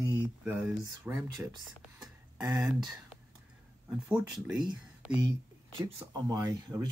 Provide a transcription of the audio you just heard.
Need those RAM chips, and unfortunately the chips on my original